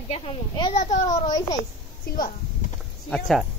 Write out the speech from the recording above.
এই যে তোর এই সাইজ সিলভার। আচ্ছা।